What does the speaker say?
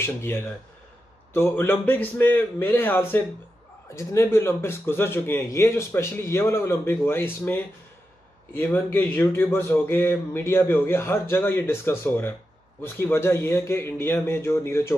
किया जाए। तो ओलंपिक्स में मेरे ख्याल से जितने भी ओलंपिक्स गुजर चुके हैं, ये जो स्पेशली ये वाला ओलंपिक हुआ है, इसमें इवन के यूट्यूबर्स हो गए, मीडिया पे हो गए, हर जगह ये डिस्कस हो रहा है। उसकी वजह ये है कि इंडिया में जो नीरज।